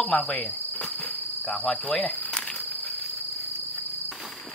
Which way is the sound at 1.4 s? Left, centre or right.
Centre.